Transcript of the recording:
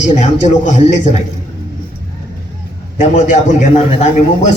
नाही, आमचे लोक हल्लेच नाही, त्यामुळे ते आपण घेणार नाहीत. आम्ही मुंबई.